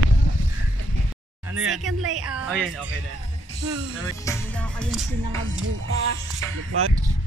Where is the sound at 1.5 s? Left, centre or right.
Centre.